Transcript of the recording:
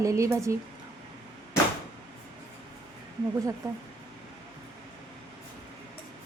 झालेली भाजी बघू शकता.